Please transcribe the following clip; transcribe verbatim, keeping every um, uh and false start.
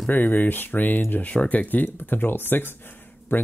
Very, very strange shortcut key. Control six.